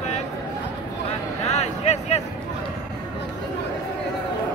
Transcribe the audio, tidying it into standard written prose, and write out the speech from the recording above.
Nice, yes, yes.